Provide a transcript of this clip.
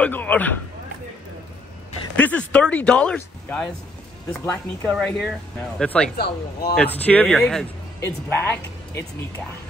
My God. This is $30? Guys, this black Nika right here. No. It's like, it's two of your heads. It's a lot. Big. It's black. It's Nika.